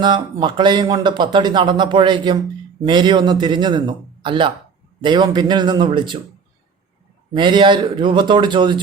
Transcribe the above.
മക്കളെയും കൊണ്ട് 10 അടി നടന്നപ്പോഴേക്കും മേരി ഒന്ന് തിരിഞ്ഞു നിന്നു. അല്ല, ദൈവം പിന്നിൽ നിന്ന് വിളിച്ചു. മേരി ആ രൂപത്തോട് ചോദിച്ചു.